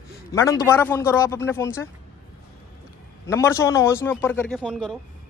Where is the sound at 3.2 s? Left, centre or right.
Centre.